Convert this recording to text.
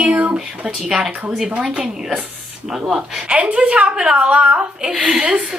But you got a cozy blanket and you just snuggle up. And to top it all off, if you just